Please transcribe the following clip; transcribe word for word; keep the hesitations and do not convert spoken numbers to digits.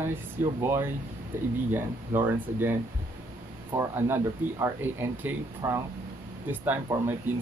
Guys, it's your boy, kaibigan, Lawrence again, for another P R A N K prank. This time for my.